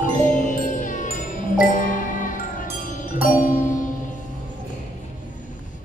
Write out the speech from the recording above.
(no speech)